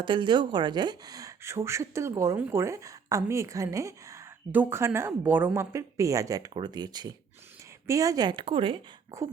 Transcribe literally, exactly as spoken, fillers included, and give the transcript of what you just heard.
তেল দিয়েও করা যায়। সর্ষের তেল গরম করে আমি এখানে দুখানা বড় মাপের পেঁয়াজ অ্যাড করে দিয়েছি। পেঁয়াজ অ্যাড করে খুব।